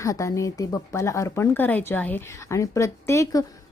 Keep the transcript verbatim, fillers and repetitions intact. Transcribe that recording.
हाताने ते बाप्पाला अर्पण करायचे आहे आणि प्रत्येक.